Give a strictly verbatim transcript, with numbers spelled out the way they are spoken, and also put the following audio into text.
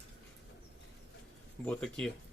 Бо такі.